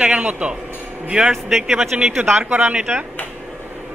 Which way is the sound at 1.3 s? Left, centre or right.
Centre.